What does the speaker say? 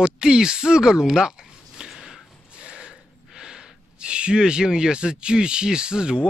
第四个龙蛋，血性也是举气十足。